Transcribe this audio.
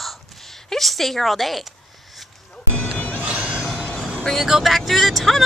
I could just stay here all day. We're going to go back through the tunnel.